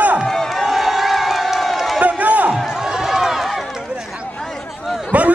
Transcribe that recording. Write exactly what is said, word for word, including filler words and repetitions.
Được chưa? Vâng.